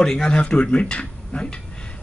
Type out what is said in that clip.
I'll have to admit, right?